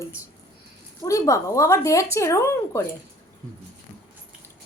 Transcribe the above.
ওরে বাবা, ও আবার দেখছে এরম করে।